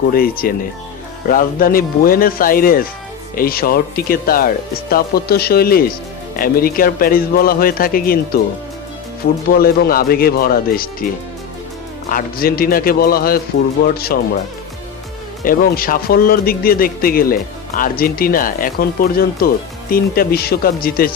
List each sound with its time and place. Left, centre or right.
0.1 s speech: left
9.6 s speech: left
12.0 s speech: left
15.4 s speech: left